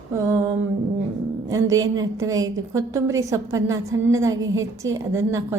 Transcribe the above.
ಅಂದರೆ ಏನು ಹೇಳ್ತೇವೆ, ಇದು ಕೊತ್ತಂಬರಿ ಸೊಪ್ಪನ್ನು ಸಣ್ಣದಾಗಿ ಹೆಚ್ಚಿ ಅದನ್ನು.